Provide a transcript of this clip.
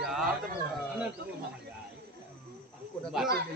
Aku dah.